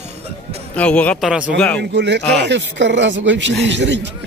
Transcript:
هو غطى راسو كاع. نقول له يفكر راسو ويمشي يجري.